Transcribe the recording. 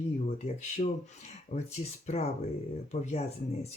Період, якщо оці справи пов'язані з